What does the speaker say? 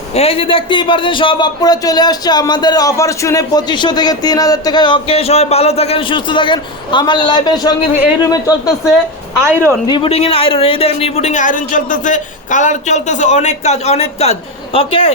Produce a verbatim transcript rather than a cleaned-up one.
এই যে দেখতেই পারছেন, সব আপুরা চলে আসছে আমাদের অফার শুনে পঁচিশশো থেকে তিন হাজার টাকায়। ওকে, সবাই ভালো থাকেন, সুস্থ থাকেন। আমার লাইভের সঙ্গে। এই রুমে চলতেছে আয়রন, রিবুটিং এর আয়রন। এই দেখেন, রিবুটিং আয়রন চলতেছে, কালার চলতেছে, অনেক কাজ, অনেক কাজ। ওকে।